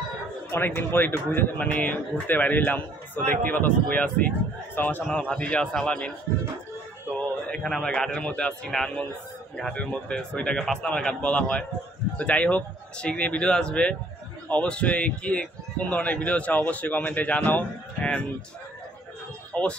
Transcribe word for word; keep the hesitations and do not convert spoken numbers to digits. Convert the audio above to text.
অনেকদিন পর একটু ঘুরে মানে ঘুরতে বাইরে এলাম। তো দেখতেই পাচ্ছ বই আছি। তো আমার সামনে আমার ভাতিজা আছে আলামিন। তো এখানে আমরা ঘাটের মধ্যে আছি, নারায়ণগঞ্জ ঘাটের মধ্যে। সো এটাকে পাঁচ নাম্বার ঘাট বলা হয়। তো যাই হোক, শীঘ্রই ভিডিও আসবে। অবশ্যই কি কোন ধরনের ভিডিও চাও অবশ্যই কমেন্টে জানাও। অ্যান্ড অবশ্যই।